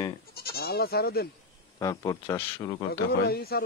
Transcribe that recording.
তারপর চাষ শুরু করতে হয়।